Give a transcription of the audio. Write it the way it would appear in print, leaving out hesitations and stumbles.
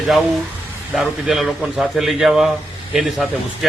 જવું, દારૂ પીધેલા લોકોને સાથે લઈ જવા, એની સાથે મુશ્કેલ.